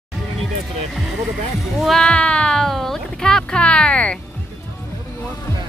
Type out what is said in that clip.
Wow, look at the cop car.